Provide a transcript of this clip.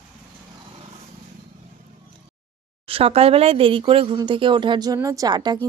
সকালবেলায় দেরি করে ঘুম থেকে ওঠার জন্য চাটা।